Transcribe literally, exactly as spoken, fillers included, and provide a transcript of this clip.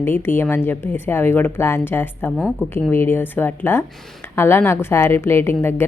తీయమని చెప్పేసి అవి కూడా ప్లాన్ చేస్తాము, కుకింగ్ వీడియోస్ అట్లా. అలా నాకు శారీ ప్లేటింగ్ దగ్గర.